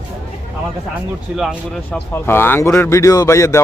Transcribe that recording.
আমার কাছে আঙ্গুর ছিল, আঙ্গুরের সব ফল। হ্যাঁ, আঙ্গুরের ভিডিও ভাইয়া দেওয়া।